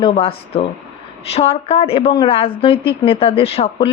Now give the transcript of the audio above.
ভালোবাসত। সরকার এবং রাজনৈতিক নেতাদের সকলে।